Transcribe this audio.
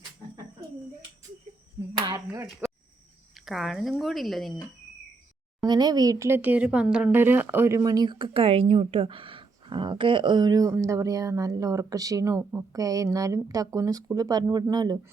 കാണുന്നും കൂടിയില്ല നിന്നെ. അങ്ങനെ വീട്ടിലെത്തിയൊരു 12:30 1 മണിയൊക്കെ കഴിഞ്ഞു കേട്ടോ. ആകെ ഒരു എന്താ പറയുക, നല്ല ഉറക്കക്ഷീണവും ഒക്കെ ആയി. എന്നാലും തക്കൂനെ സ്കൂളിൽ പറഞ്ഞു വിടണമല്ലോ.